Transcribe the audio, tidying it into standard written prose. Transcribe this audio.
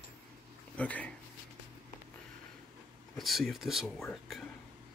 Okay. Let's see if this will work.